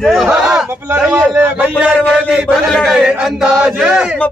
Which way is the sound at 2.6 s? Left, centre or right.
Centre.